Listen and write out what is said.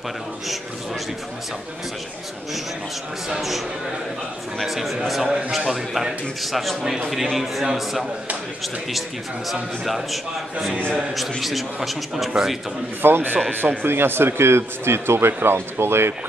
Para os provedores de informação, ou seja, são os nossos parceiros que fornecem informação, mas podem estar interessados também em adquirir informação estatística, informação de dados sobre os turistas, quais são os pontos que visitam. Fala-me só um bocadinho acerca de ti, teu background, qual é, o que